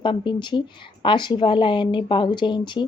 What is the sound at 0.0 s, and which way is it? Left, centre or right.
Speech, left.